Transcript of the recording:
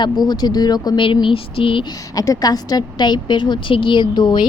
আব্বু হচ্ছে দুই রকমের মিষ্টি, একটা কাস্টার্ড টাইপের হচ্ছে গিয়ে দই।